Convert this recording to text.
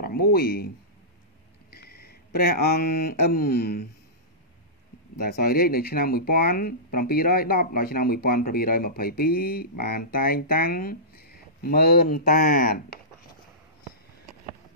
6ព្រះអង្គអឹមដែលសោយរាជនៅឆ្នាំ1710ដល់ឆ្នាំ1722បានតែងតាំងម៉ឺនតាត។